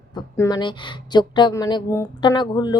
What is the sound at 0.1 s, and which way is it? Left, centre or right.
A woman's voice, centre.